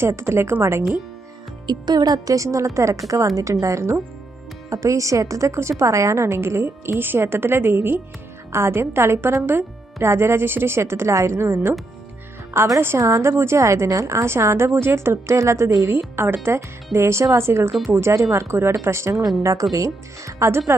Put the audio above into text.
ക്ഷേത്രത്തിലേക്ക് മടങ്ങി. ഇപ്പോൾ ഇവിടെ അത്യാവശ്യം നല്ല തിരക്കൊക്കെ വന്നിട്ടുണ്ടായിരുന്നു. അപ്പോൾ ഈ ക്ഷേത്രത്തെക്കുറിച്ച് പറയാനാണെങ്കിൽ ഈ ക്ഷേത്രത്തിലെ ദേവി ആദ്യം തളിപ്പറമ്പ് രാജരാജേശ്വരി ക്ഷേത്രത്തിലായിരുന്നു എന്നും അവിടെ ശാന്തപൂജ ആയതിനാൽ ആ ശാന്തപൂജയിൽ തൃപ്തിയല്ലാത്ത ദേവി അവിടുത്തെ ദേശവാസികൾക്കും പൂജാരിമാർക്കും ഒരുപാട് പ്രശ്നങ്ങൾ ഉണ്ടാക്കുകയും അത്.